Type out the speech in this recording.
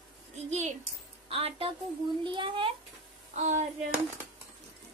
ये आटा को गूंद लिया है और।